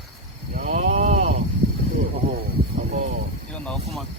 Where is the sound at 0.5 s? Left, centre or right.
Right.